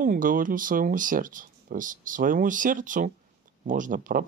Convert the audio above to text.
Говорю своему сердцу. То есть своему сердцу можно.